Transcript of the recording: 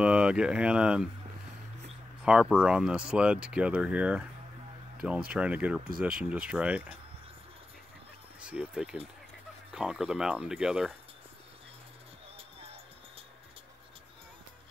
Get Hannah and Harper on the sled together here. Dylan's trying to get her position just right. See if they can conquer the mountain together.